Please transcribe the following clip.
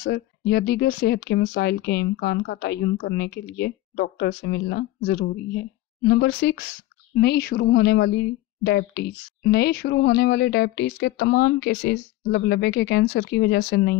या दीगर सेहत के मसाइल के इम्कान का तअय्युन करने के लिए डॉक्टर से मिलना ज़रूरी है। नंबर 6, नई शुरू होने वाली डायबिटीज़। नए शुरू होने वाले डायबिटीज़ के तमाम केसेस लबलबे के कैंसर की वजह से नहीं।